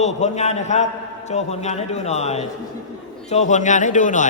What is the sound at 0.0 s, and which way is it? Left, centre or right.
A man's voice, left.